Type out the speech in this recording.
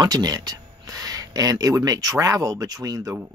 Continent. And it would make travel between the